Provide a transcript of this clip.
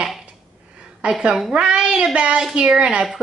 I come right about here and I put